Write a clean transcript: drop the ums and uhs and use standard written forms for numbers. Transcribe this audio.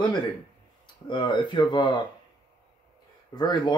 Limiting. If you have a very long